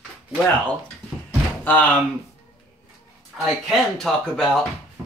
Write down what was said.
Well, I can talk about